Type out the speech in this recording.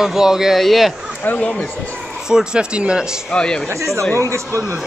Vlog, yeah. How long is this? 4 to 15 minutes. Oh yeah, this is the longest one we've